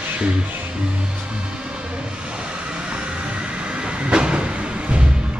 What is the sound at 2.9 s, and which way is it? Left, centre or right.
Train, right.